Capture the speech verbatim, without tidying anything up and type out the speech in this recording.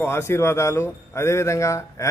ఆశీర్వాదాలు, అదేవిధంగా.